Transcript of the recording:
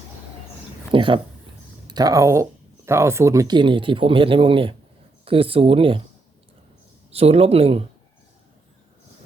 นี่ครับ ถ้าเอาสูตรเมื่อกี้นี่ที่ผมเห็นให้มึงเนี่ย คือ0เนี่ย0ลบ1